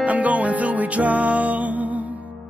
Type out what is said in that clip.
I'm going through a drought.